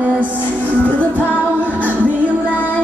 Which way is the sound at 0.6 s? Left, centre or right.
Left.